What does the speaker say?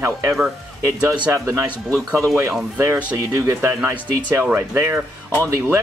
However, it does have the nice blue colorway on there, so you do get that nice detail right there. On the left